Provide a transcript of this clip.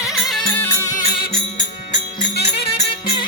(no speech)